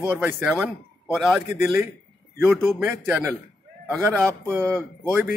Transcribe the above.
24/7 और आज की दिल्ली यूट्यूब में चैनल। अगर आप कोई भी।